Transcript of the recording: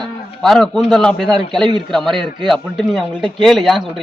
பாருங்க கூந்தல்லாம் அப்படிதான் இருக்கு, கிளவி இருக்கிற மாதிரியே இருக்கு அப்படின்ட்டு நீ அவங்கள்ட்ட கேளு. ஏன் சொல்றீங்க?